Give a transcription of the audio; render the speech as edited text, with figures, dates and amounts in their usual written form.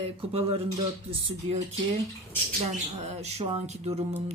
Kupaların dörtlüsü diyor ki ben şu anki durumumda.